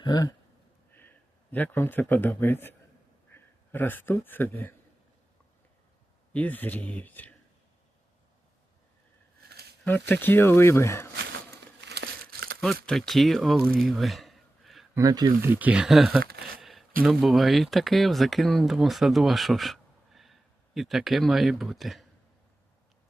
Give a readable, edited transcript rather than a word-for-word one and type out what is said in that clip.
А? Як вам це подобається? Ростуть собі і зріють. От такі оливи. От такі оливи. Напівдикі. Ну, буває і таке в закинутому саду, а що ж? І таке має бути.